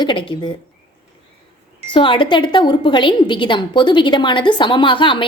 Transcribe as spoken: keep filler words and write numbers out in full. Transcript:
கிடைக்குது. ஸோ அடுத்தடுத்த உறுப்புகளின் விகிதம் பொது விகிதமானது சமமாக அமைய.